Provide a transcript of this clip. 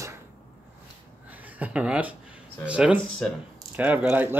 All right. So 7? 7. Okay, I've got 8 left.